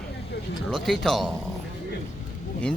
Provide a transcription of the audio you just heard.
Rotator.